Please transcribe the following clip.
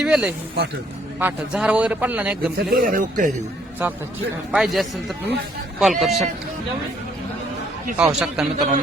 वेल आहे. पाठ. पाठ झार वगैरे पडला ना एकदम? सगळं ओके आहे. चालतंय, ठीक आहे. पाहिजे असेल तर तुम्ही कॉल करू शकता. पाहू शकता मित्रांनो.